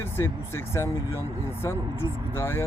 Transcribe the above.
Bu 80 milyon insan ucuz gıdaya.